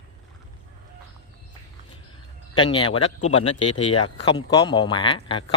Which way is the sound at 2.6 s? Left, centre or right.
Centre.